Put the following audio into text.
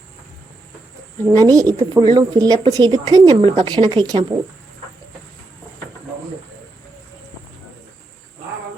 അങ്ങനെ ഇത് ഫുള്ളും ഫില്ലപ്പ് ചെയ്തിട്ട് നമ്മൾ ഭക്ഷണം കഴിക്കാൻ പോകും.